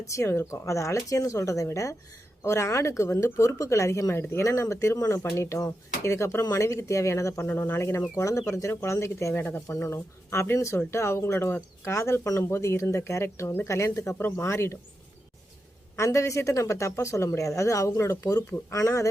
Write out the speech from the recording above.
அலட்சியம் இருக்கும். அதை அலட்சியம்னு சொல்கிறத விட ஒரு ஆணுக்கு வந்து பொறுப்புகள் அதிகமாகிடுது. ஏன்னா நம்ம திருமணம் பண்ணிட்டோம், இதுக்கப்புறம் மனைவிக்கு தேவையானதை பண்ணணும், நாளைக்கு நம்ம குழந்தை பிறந்துச்சுன்னா குழந்தைக்கு தேவையானதை பண்ணணும் அப்படின்னு சொல்லிட்டு அவங்களோட காதல் பண்ணும்போது இருந்த கேரக்டர் வந்து கல்யாணத்துக்கு அப்புறம் மாறிடும். அந்த விஷயத்த நம்ம தப்பாக சொல்ல முடியாது, அது அவங்களோட பொறுப்பு. ஆனால் அதை